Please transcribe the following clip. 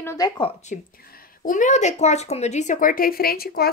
No decote. O meu decote, como eu disse, eu cortei frente e costas.